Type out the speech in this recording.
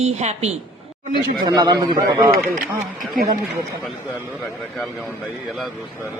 Happy. ఫలితాలు రకరకాలుగా ఉన్నాయి, ఎలా చూస్తారు?